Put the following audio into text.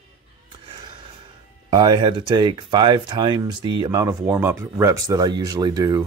I had to take 5 times the amount of warm-up reps that I usually do.